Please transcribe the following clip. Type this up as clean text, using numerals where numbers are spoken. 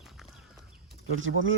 จนสิบ่มี